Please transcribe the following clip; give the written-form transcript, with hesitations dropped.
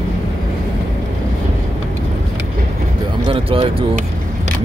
Okay, I'm gonna try to.